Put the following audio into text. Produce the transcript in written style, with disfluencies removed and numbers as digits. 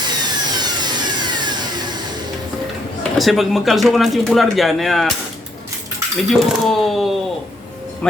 Kasi pag magkalso ko ng tubular dyan, medyo